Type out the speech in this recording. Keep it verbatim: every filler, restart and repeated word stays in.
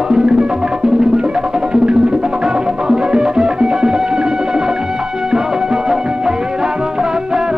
Mira, bongo.